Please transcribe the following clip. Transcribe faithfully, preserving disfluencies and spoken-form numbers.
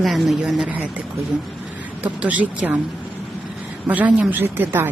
Зеленою енергетикою, тобто життям, бажанням жити далі.